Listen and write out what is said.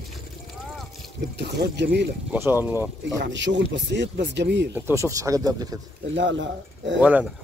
ابتكارات جميلة. ما شاء الله. يعني شغل بسيط بس جميل. انت ما شفتش الحاجات دي قبل كده؟ لا لا. ولا أنا.